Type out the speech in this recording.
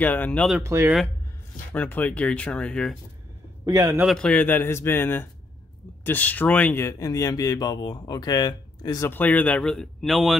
Got another player. We're going to put Gary Trent right here. We got another player that has been destroying it in the NBA bubble, okay? This is a player that really no one